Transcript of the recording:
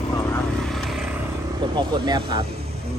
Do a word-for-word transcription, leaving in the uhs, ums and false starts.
โคตรพ่อโคตรแม่พัด